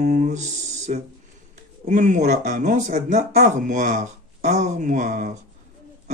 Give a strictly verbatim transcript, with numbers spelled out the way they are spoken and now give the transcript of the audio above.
Annonce. ومن مورا annonce عندنا armoire، armoire.